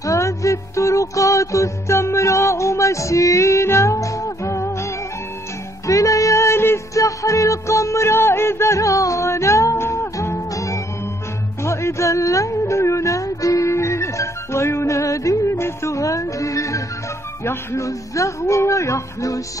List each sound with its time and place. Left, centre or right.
0.0 s music: left
5.9 s music: left
7.0 s music: left
17.5 s speech: left